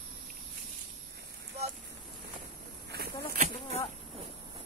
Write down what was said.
Kita lah,